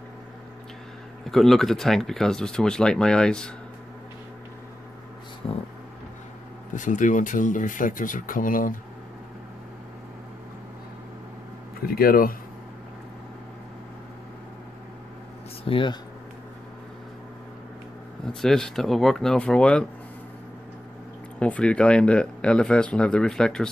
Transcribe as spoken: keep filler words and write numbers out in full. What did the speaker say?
I couldn't look at the tank because there was too much light in my eyes. So this will do until the reflectors are coming on. Pretty ghetto. So yeah, that's it. That will work now for a while. Hopefully the guy in the L F S will have the reflectors.